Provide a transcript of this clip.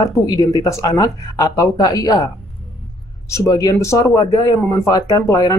Kartu Identitas Anak atau KIA. Sebagian besar warga yang memanfaatkan pelayanan